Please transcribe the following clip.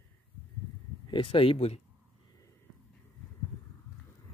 É isso aí, Buli.